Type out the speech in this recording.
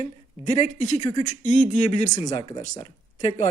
Direkt 2 kök 3 i diyebilirsiniz arkadaşlar. Tekrar.